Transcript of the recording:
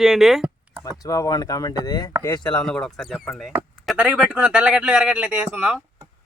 చేయండి. మర్చిపోకండి కామెంట్. ఇది టేస్ట్ ఎలా ఉందో కూడా ఒకసారి చెప్పండి. తరిగి పెట్టుకున్న తెల్లగడ్డలు ఎర్రగడ్డలు అయితే వేసుకుందాం.